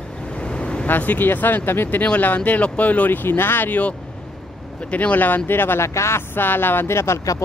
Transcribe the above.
Así que ya saben, también tenemos la bandera de los pueblos originarios, tenemos la bandera para la casa, la bandera para el